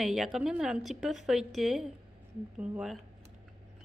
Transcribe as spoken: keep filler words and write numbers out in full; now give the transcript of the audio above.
Il y a quand même un petit peu feuilleté. Bon, voilà.